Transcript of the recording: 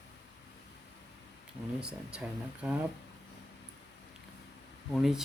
องค์นี้แสนชัยนะครับ องค์นี้